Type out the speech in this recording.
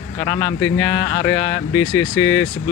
Karena nantinya area di sisi